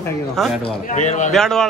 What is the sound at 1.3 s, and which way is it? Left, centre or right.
Speech, centre.